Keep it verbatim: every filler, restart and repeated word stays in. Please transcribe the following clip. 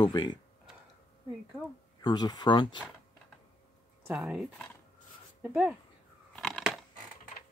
Movie. There you go. Here's the front. Side and back.